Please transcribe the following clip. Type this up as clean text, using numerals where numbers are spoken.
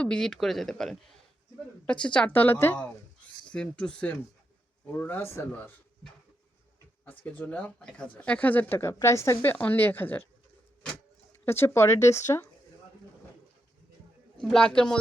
Visit করে যেতে পারেন। এটা হচ্ছে চারতলাতে। Same to same ওড়না, সালোয়ার। আজকের জন্য 1000। 1000 টাকা প্রাইস থাকবে, অনলি 1000। এটা হচ্ছে পরের ড্রেসটা, ব্ল্যাকের মধ্যে।